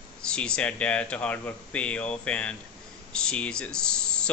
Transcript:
She said that hard work pay off and she's so.